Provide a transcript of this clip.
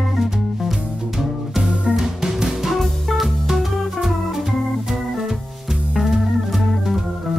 (no speech)